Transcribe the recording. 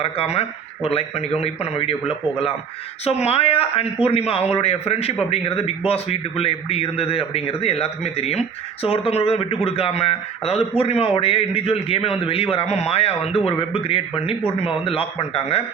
மறக்காமல் ஒரு லைக் பண்ணிக்கோங்க. இப்போ நம்ம வீடியோக்குள்ளே போகலாம். So Maya and Purnima அவங்களுடைய ஃப்ரெண்ட்ஷிப் அப்படிங்கிறது பிக் பாஸ் வீட்டுக்குள்ளே எப்படி இருந்தது அப்படிங்கிறது எல்லாத்துக்குமே தெரியும். ஸோ ஒருத்தவங்களுக்கு விட்டு கொடுக்காம, அதாவது பூர்ணிமாவுடைய இண்டிவிஜுவல் கேமே வந்து வெளியே வராமல் மாயா வந்து ஒரு வெப் கிரியேட் பண்ணி பூர்ணிமா வந்து லாக் பண்ணிட்டாங்க.